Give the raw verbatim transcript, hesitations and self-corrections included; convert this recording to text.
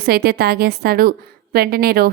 అయితే తాగేస్తాడు. వెంటనే రోహిణి.